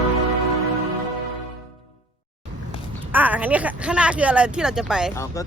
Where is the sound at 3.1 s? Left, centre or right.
Centre.